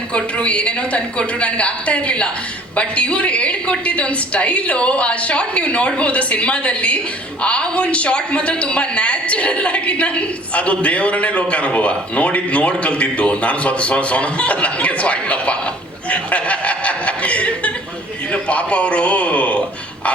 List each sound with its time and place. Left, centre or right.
0.1 s a woman's voice: left
16.0 s chuckle: left
18.3 s a woman's voice: left